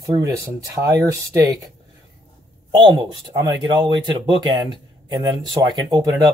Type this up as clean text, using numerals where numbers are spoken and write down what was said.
Through this entire steak, almost. I'm going to get all the way to the bookend, and then so I can open it up.